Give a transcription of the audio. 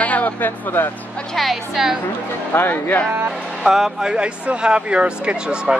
I have a pen for that. Okay, so. Hi, yeah. I still have your sketches, by